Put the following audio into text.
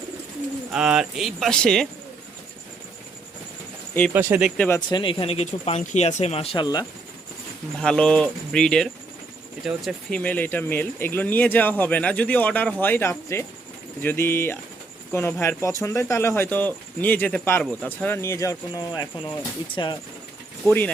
আর এই পাশে দেখতে পাচ্ছেন এখানে কিছু পাখি আছে মাশাআল্লাহ, ভালো ব্রিডের। এটা হচ্ছে ফিমেল, এটা মেল। এগুলো নিয়ে যাওয়া হবে না, যদি অর্ডার হয় রাত্রে, যদি কোনো ভাইয়ের পছন্দ হয় তাহলে হয়তো নিয়ে যেতে পারবো, তাছাড়া নিয়ে যাওয়ার কোনো এখনও ইচ্ছা করি না।